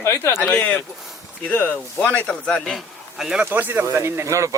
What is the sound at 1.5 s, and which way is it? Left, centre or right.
Speech, left.